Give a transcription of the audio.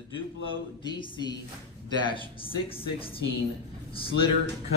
The Duplo DC-616 Slitter